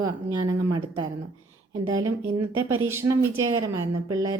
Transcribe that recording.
ഞാനങ്ങ് മടുത്തായിരുന്നു. എന്തായാലും ഇന്നത്തെ പരീക്ഷണം വിജയകരമായിരുന്നു. പിള്ളേർ.